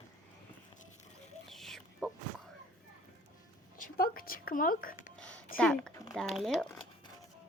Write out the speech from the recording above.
Чпок. Чпок, чкмок. Так, далі.